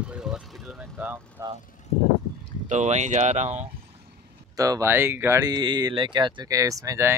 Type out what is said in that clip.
कोई हॉस्पिटल में काम था तो वहीं जा रहा हूँ। तो भाई गाड़ी लेके आ चुके हैं, इसमें जाएं।